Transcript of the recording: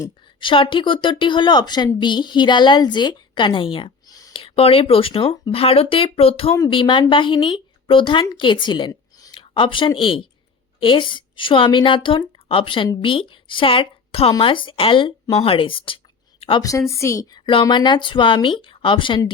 সঠিক উত্তরটি হলো option B, Hiralal J Kanhaiya. পরের প্রশ্ন, ভারতের প্রথম বিমান বাহিনী প্রধান কে ছিলেন? Option A, S Swaminathan, option B, sir Thomas L Amherst, option C, Ramanath Swami, option